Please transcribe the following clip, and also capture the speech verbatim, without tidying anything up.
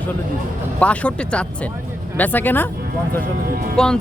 বাষট্টি চাচ্ছেন, বেচা কেনা? পঞ্চাশ।